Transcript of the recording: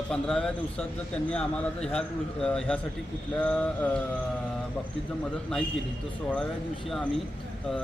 15व्या दिवसात जर त्यांनी आम्हाला जर ह्यासाठी कुठल्या बाबतीत जर मदत नाही केली तर 16व्या दिवशी आम्ही.